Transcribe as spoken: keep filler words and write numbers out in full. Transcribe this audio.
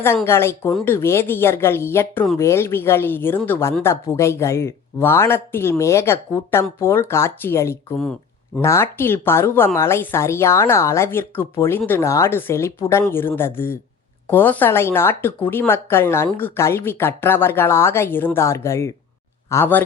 வேதங்களைக் கொண்டு வேதியர்கள் இயற்றும் வேள்விகளில் இருந்து வந்த புகைகள் வானத்தில் மேகக் கூட்டம் போல் காட்சியளிக்கும். நாட்டில் பருவ மழை சரியான அளவிற்கு பொழிந்து நாடு செழிப்புடன் இருந்தது. கோசலை நாட்டு குடிமக்கள் நன்கு கல்வி கற்றவர்களாக இருந்தார்கள். அவர்.